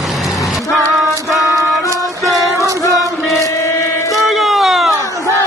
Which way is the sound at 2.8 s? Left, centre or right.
Left.